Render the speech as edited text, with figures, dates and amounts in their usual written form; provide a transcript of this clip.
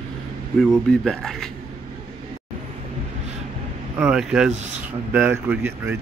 We will be back. Alright guys, I'm back. We're getting ready.